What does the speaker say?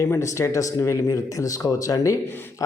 Payment స్టేటస్ని వెళ్ళి మీరు తెలుసుకోవచ్చు అండి.